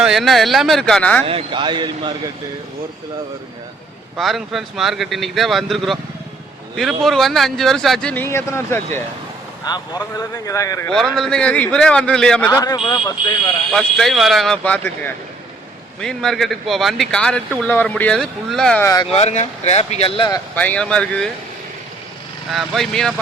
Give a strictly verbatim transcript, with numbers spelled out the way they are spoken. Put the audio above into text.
என்ன எல்லாமே இருக்காண்ணா? காய்கறி மார்க்கெட்டு ஒரு சில வருங்க. பாருங்க ஃப்ரெண்ட்ஸ், மார்க்கெட் இன்னைக்கு தான் வந்திருக்கிறோம். திருப்பூருக்கு வந்து அஞ்சு வருஷம் ஆச்சு. நீங்க எத்தனை வருஷம் ஆச்சு? நான் பிறந்ததுல இருந்து இங்க தாங்க இருக்கேன். பிறந்ததுல இருந்து இங்க இவரே வந்தது இல்லையா? நானே இப்பதான் ஃபர்ஸ்ட் டைம் வரேன். ஃபர்ஸ்ட் டைம் வராங்களா பாத்துக்குங்க. மீன் மார்க்கெட்டுக்கு போ வண்டி கார் எடுத்து உள்ள வர முடியாது. ஃபுல்லா அங்க பாருங்க, டிராபிக் எல்லாம் பயங்கரமா இருக்குது. ஆ, போய் மீனை.